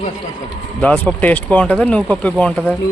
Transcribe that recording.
దోసపప్పు taste బాగుంటుందా, నువ్వు పప్పు బాగుంటుందా?